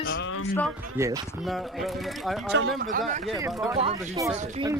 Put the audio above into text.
And stuff? Yes. No, I remember that, yeah, but I don't remember who said it.